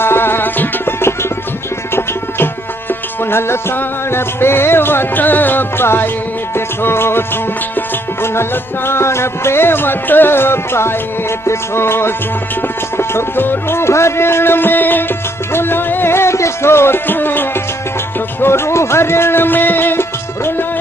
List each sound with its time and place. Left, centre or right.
0.0 s music: left
11.4 s speech: left
15.5 s music: left
18.4 s speech: left